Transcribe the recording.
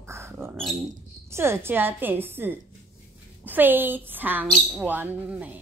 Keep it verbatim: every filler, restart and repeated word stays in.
可能这家店是非常完美。